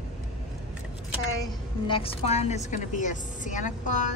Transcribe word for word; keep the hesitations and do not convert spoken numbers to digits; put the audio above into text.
Okay, next one is gonna be a Santa Claus.